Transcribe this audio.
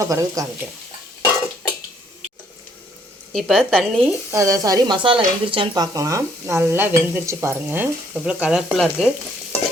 பிறகு காமிக்கிறேன். இப்போ தண்ணி, அதை சாரி, மசாலா வெந்துருச்சான்னு பார்க்கலாம். நல்லா வெந்துருச்சு பாருங்கள், எவ்வளோ கலர்ஃபுல்லாக இருக்குது.